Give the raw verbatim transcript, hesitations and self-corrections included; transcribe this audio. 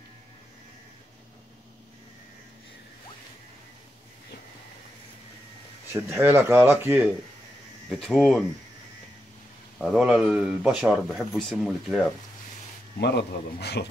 شد حيلك يا لكي، بتهون. هذول البشر بحبوا يسموا الكلاب. مرض هذا مرض.